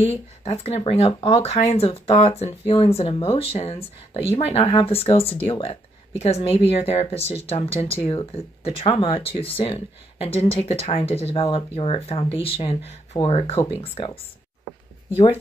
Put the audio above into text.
That's going to bring up all kinds of thoughts and feelings and emotions that you might not have the skills to deal with, because maybe your therapist just jumped into the trauma too soon and didn't take the time to develop your foundation for coping skills. Your